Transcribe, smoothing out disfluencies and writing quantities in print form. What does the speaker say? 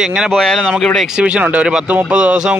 എങ്ങനെ പോയാലും നമുക്കിവിടെ എക്സിബിഷൻ ഉണ്ട്. ഒരു 10-30 ദിവസം.